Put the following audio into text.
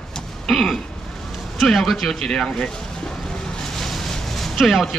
最后阁招一个人客，最后招。